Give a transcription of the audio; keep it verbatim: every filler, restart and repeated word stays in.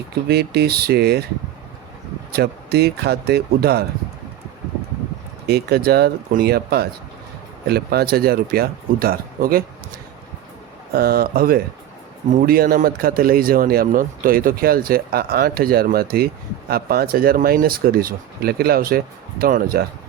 Equity share જપ્તી ખાતે ઉધાર એક હજાર ગુણ્યા પાંચ એટલે પાંચ હજાર રૂપિયા ઉધાર. ઓકે, હવે મૂડી અનામત ખાતે લઈ જવાની આમ નોંધ, તો એ તો ખ્યાલ છે. આ આઠ હજારમાંથી આ પાંચ હજાર માઇનસ કરીશું એટલે કેટલા આવશે? ત્રણ હજાર.